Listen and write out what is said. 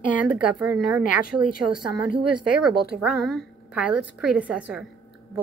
And the governor naturally chose someone who was favorable to Rome, Pilate's predecessor,